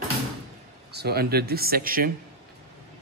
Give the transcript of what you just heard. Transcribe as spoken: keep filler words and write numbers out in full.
So under this section,